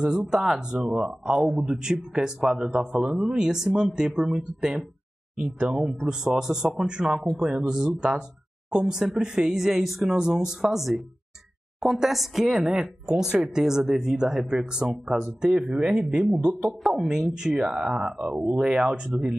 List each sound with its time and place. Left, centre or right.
0.0 s speech: centre
5.8 s speech: centre
10.1 s a woman's voice: centre
12.6 s speech: centre
16.6 s speech: centre